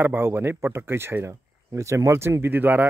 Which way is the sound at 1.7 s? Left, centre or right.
Right.